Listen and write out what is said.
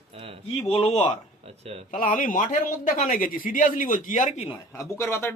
কি বলবো আর। আচ্ছা। তাহলে আমি মাঠের মধ্যেখানে গেছি, সিরিয়াসলি বলছি, আর কি নয়। আর বুকের ব্যথা।